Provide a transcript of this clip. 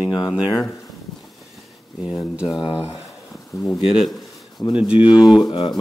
On there, and then we'll get it. I'm going to do